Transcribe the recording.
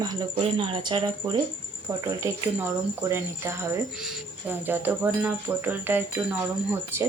ভালো করে নাড়াচাড়া করে পটলটা একটু নরম করে নিতে হবে। যতক্ষণ না পটলটা একটু নরম হচ্ছে।